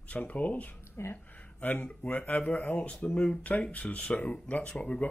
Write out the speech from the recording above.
St Paul's. Yeah. And wherever else the mood takes us. So that's what we've got.